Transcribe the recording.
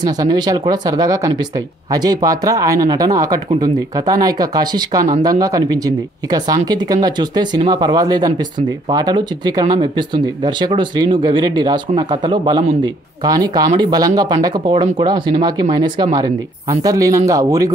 సన్నివేశాలు కూడా సరదాగా కనిపిస్తాయి. అజయ్ పాత్ర, ఆయన నటన ఆకట్టుకుంటుంది. కథానాయిక కాశిష్ ఖాన్ అందంగా కనిపించింది. ఇక సాంకేతికంగా చూస్తే సినిమా పర్వాలేదనిపిస్తుంది. పాటలు, చిత్రీకరణ మెప్పిస్తుంది. దర్శకుడు శ్రీను గవిరెడ్డి రాసుకున్న కథలో బలం ఉంది. కానీ కామెడీ బలంగా పండకపోవడం కూడా సినిమాకి మైనస్గా మారింది. అంతర్లీనంగా ఊరి